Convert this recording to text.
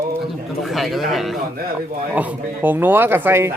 ไข่ก็ได้ อ๋อ ผงนัวก็ใส่